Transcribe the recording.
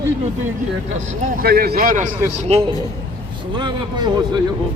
Людині, яка слухає зараз це слово. Слава Богу за його.